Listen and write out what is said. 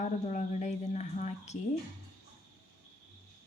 ಖಾರದೊಳಗಡೆ ಇದನ್ನು ಹಾಕಿ.